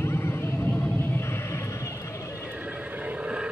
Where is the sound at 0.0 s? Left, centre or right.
Left.